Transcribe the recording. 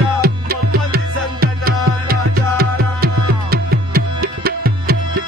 محمد زند نا لاچارا۔